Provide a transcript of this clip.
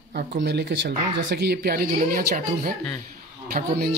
आपको मैं लेके चल रहा हूँ। जैसे कि ये प्यारी दुल्हनिया चैट रूम है, ठाकुर।